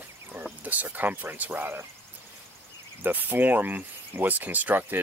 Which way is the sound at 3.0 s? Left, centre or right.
Right.